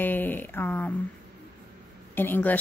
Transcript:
In English.